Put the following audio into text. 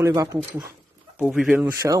Vou levar pro viveiro no chão.